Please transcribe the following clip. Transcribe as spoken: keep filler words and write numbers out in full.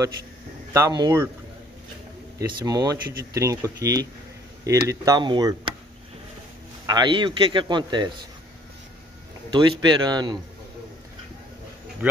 Tá morto. Esse monte de trinco aqui, ele tá morto. Aí o que que acontece? Tô esperando.